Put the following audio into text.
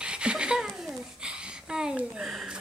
Ai,